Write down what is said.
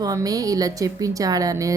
స్వామి ఇలా చెప్పించాడనే.